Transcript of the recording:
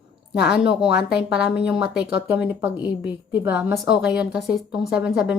Na ano, kung antayin pa namin yung ma-take out kami ni Pag-ibig, 'di ba? Mas okay 'yon kasi itong 77.